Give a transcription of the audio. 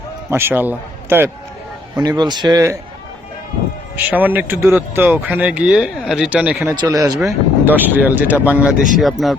মাশাআল্লাহ। তাই উনি বলছে সামান্য একটু দূরত্ব, ওখানে গিয়ে রিটার্ন এখানে চলে আসবে 10 রিয়াল, যেটা বাংলাদেশি আপনার।